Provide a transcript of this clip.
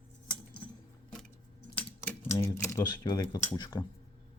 У них досить велика кучка.